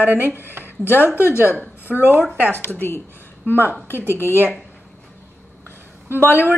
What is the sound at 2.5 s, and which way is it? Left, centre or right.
A woman's voice, left.